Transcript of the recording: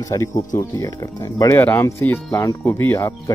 सारी खूबसूरती ऐड करता है। बड़े आराम से इस प्लांट को भी आप।